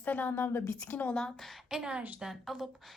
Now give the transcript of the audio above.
Anlamda bitkin olan enerjiden alıp.